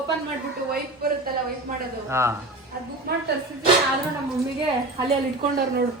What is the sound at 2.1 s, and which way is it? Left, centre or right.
Speech, centre.